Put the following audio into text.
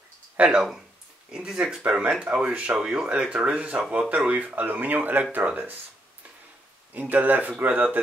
Hello! In this experiment I will show you electrolysis of water with aluminium electrodes. In the left graduated